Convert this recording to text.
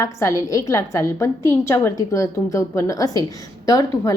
लाख चालेल, 1 लाख चालेल, पण 3च्या वरती तुमचं उत्पन्न असेल तर तुम्हाला.